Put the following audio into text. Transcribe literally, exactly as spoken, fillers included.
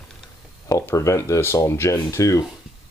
Help prevent this on Gen two.